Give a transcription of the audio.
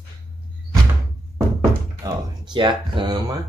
Ó, aqui é a cama.